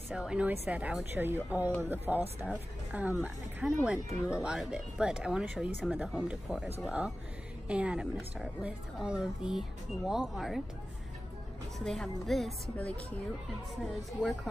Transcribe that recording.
So I know I said I would show you all of the fall stuff. I kind of went through a lot of it, but I want to show you some of the home decor as well. And I'm going to start with all of the wall art. So they have this really cute. It says work